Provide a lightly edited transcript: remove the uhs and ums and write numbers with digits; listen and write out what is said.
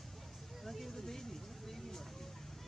Look at the baby. Look at the baby monkey.